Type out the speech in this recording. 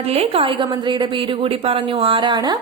കായിക മന്ത്രിയുടെ പേരുകൂടി പറഞ്ഞു. ആരാണ്?